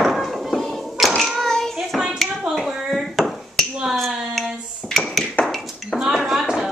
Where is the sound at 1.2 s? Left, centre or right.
Centre.